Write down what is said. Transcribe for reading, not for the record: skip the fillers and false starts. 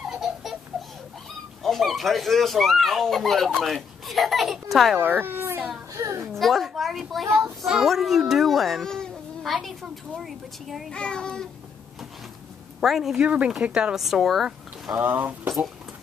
I'm gonna take this on home with me. Tyler. What? Barbie Playhouse. What are you doing? Hiding from Tori, but she already got me. Ryan, have you ever been kicked out of a store?